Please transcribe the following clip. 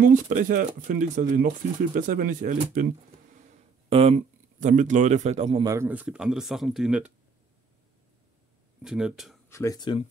Stimmungsbrecher finde ich es natürlich noch viel, viel besser, wenn ich ehrlich bin. Damit Leute vielleicht auch mal merken, es gibt andere Sachen, die nicht schlecht sind.